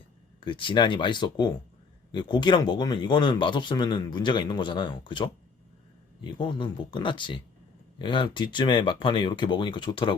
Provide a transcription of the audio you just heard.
그 진하니 맛있었고, 고기랑 먹으면 이거는 맛없으면은 문제가 있는 거잖아요. 그죠? 이거는 뭐 끝났지. 그냥 뒷쯤에 막판에 이렇게 먹으니까 좋더라고.